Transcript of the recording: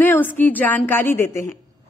उसकी जानकारी देते हैं।